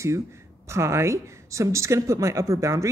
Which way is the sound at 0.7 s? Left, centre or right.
Right.